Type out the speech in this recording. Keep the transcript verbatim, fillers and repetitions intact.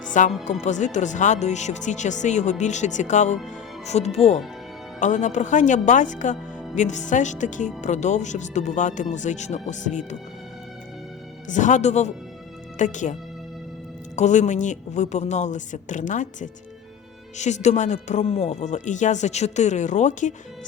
Сам композитор згадує, що в ці часи його більше цікавив футбол, але на прохання батька він все ж таки продовжив здобувати музичну освіту. Згадував таке: коли мені виповнилося тринадцять, щось до мене промовило, і я за чотири роки.